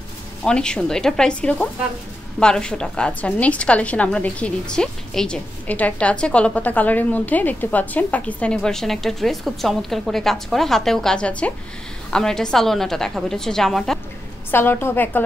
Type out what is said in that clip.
অনেক সুন্দর। এটা প্রাইস কিরকম? 1200 টাকা। আচ্ছা, নেক্সট কালেকশন আমরা দেখিয়ে দিচ্ছি। এই যে এটা একটা আছে কলাপাতা কালারের মধ্যে, দেখতে পাচ্ছেন পাকিস্তানি ভার্সন একটা ড্রেস, খুব চমৎকার করে কাজ করা, হাতেও কাজ আছে। আমরা এটা সালোয়ারটা দেখাবো। এটা হচ্ছে জামাটা, সালোয়ারটা হবে এক কালার।